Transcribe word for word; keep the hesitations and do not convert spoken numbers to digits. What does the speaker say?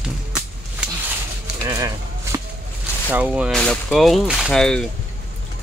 À, sâu nộp cuốn hư.